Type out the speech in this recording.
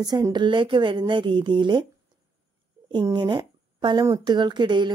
സെൻറ്ററിലേക്ക് വരുന്ന രീതിയിൽ ഇങ്ങനെ പല മുത്തുകൾക്കിടയിലും.